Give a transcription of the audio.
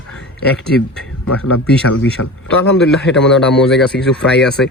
Active মাশাআল্লাহ, বিশাল বিশাল। তো আলহামদুলিল্লাহ এটা মধ্যে একটা মোজাইক আছে, কিছু ফ্রাই আছে।